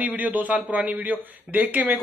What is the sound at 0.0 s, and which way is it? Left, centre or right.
A man's voice, right.